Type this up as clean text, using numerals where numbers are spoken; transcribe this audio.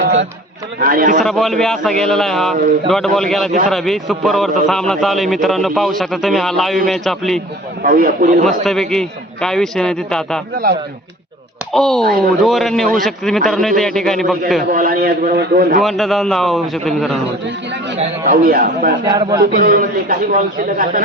आणि तिसरा बॉल बी असा गेलेला आहे, हा डॉट बॉल गेला तिसरा बी. सुपर ओव्हरचा सामना चालू आहे मित्रांनो, पाहू शकता तुम्ही हा लाईव्ह मॅच आपली. पाहूया पुढील. मस्तपैकी, काय विषय नाही तिथं आता. ओ, 2 रनने होऊ शकते मित्रांनो इथे या ठिकाणी फक्त. बॉल आणि याचबरोबर दोन. 2 रन धावा होऊ शकते मित्रांनो. पाहूया सुपर ओव्हर मधले काही बॉल शिल्लक असताना.